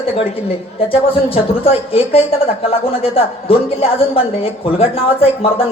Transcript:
ते गड किल्ले, त्याच्यापासून शत्रूचा एकही त्याला धक्का लागू न देता दोन किल्ले अजून बांधले, एक खोलगड नावाचा, एक मर्दान.